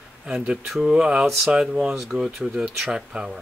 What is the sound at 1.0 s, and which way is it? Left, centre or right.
Speech, right.